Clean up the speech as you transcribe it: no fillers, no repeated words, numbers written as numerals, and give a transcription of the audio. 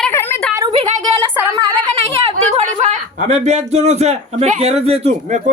घर में दारू भिગાઈ ગયેલા, શરમ આવે કે નહીં આવતી થોડી ભર? અમે બે જ જણો છે, અમે ઘેર જ વેચું મેં.